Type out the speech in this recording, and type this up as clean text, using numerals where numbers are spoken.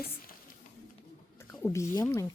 Така об'ємненька.